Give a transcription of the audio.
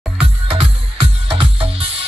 (no speech)